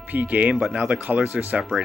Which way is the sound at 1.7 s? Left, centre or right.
Centre.